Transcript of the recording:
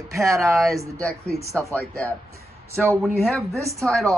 Pad eyes, the deck cleats, stuff like that. So when you have this tied off,